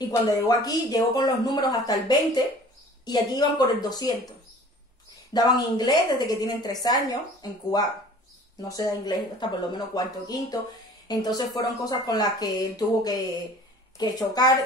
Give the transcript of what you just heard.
Y cuando llegó aquí, llegó con los números hasta el 20 y aquí iban por el 200. Daban inglés desde que tienen 3 años en Cuba. No se da inglés hasta por lo menos cuarto o quinto. Entonces fueron cosas con las que él tuvo que chocar.